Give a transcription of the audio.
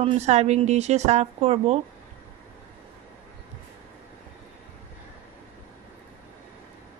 Serving ডিশে serve করব।